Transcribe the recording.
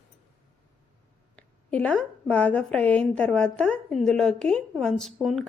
ఇలా బాగా ఫ్రై అయిన తర్వాత ఇందులోకి 1 స్పూన్.